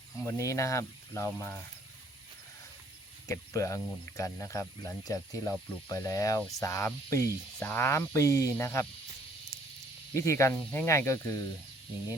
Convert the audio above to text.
วันนี้นะครับเรามา เก็บเปลือกองุ่นกันนะครับ หลังจากที่เราปลูกไปแล้ว 3 ปี 3 ปีนะครับ วิธีการง่ายๆก็คืออย่างนี้